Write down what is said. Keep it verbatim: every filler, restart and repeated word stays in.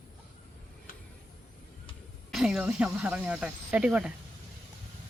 ഇതൊന്ന് ഞാൻ പറഞ്ഞോട്ടെ. വെട്ടിക്കോട്ടെ.